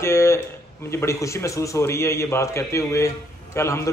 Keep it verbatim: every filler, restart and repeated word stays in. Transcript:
मुझे बड़ी खुशी महसूस हो रही है ये बात कहते हुए कि अल्हम्दुलिल्लाह।